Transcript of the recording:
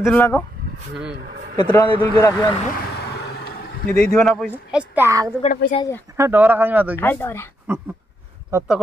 ଦେଇଥିଲୁ ନା କଣ? କେତେ ଟଙ୍କା ଦେଇଥିଲୁ ଯୋଉ ରାକ୍ଷୀ ବାନ୍ଧିଥିଲୁ? ଇଏ ଦେଇଥିବ ନା ପଇସା? ତା କତିରୁ ପଇସା ଅଛି। ଡରା ଖାଇ ମାରିଦଉଛି। ଖାଲି ଡରା। ସତ।